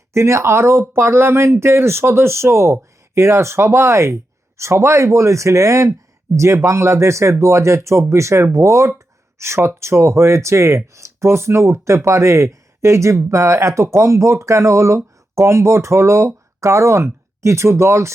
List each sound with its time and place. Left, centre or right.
0.1 s speech: right